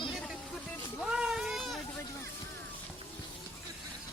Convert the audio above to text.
Куди? Давай, давай, давай.